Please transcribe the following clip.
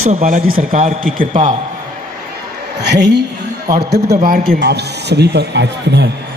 बालाजी सरकार की कृपा है ही और दिव्य दरबार के आप सभी पर आज पुनः।